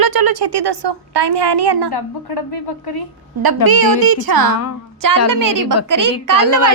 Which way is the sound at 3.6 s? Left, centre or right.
Right.